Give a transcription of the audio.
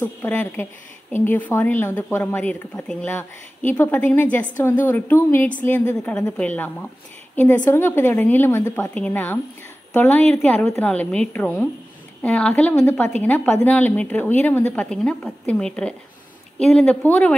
சூப்பராக இருக்குது. எங்கேயோ ஃபாரினில் வந்து போகிற மாதிரி இருக்குது பார்த்தீங்களா. இப்போ பார்த்தீங்கன்னா ஜஸ்ட் வந்து ஒரு 2 மினிட்ஸ்லேயே வந்து இதை கடந்து போயிடலாமா. இந்த சுரங்கப்பாதையோட நீளம் வந்து பார்த்தீங்கன்னா 964 மீட்டரும், அகலம் வந்து பார்த்தீங்கன்னா 14 மீட்ரு, உயரம் வந்து பார்த்தீங்கன்னா 10 மீட்ரு. இதில் இந்த போகிற